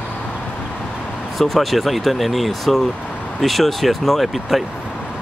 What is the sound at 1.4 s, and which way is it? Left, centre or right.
Speech, centre.